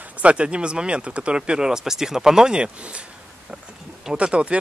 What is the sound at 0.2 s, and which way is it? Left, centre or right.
Speech, centre.